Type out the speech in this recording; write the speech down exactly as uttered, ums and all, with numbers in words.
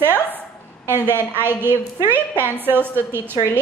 And then I give three pencils to Teacher